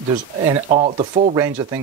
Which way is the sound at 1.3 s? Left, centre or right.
Centre.